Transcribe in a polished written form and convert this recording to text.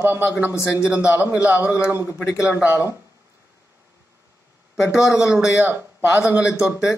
அப்பா அம்மாவுக்கு நம்ம செஞ்சிருந்தாலும் இல்லை அவர்களை நமக்கு பிடிக்கலன்றாலும் பெற்றோர்களுடைய பாதங்களை தொட்டு.